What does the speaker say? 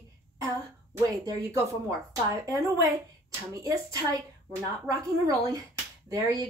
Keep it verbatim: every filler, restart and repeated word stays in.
Away. There you go for more. Five and away. Tummy is tight. We're not rocking and rolling. There you